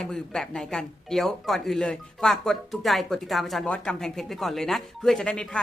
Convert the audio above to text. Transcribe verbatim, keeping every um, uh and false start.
มือแบบไหนกัน เดี๋ยวก่อนอื่นเลย ฝากกดถูกใจกดติดตามอาจารย์บอสกำแพงเพชรไปก่อนเลยนะ เพื่อจะได้ไม่พลาด